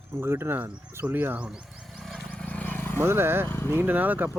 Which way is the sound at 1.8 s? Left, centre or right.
Centre.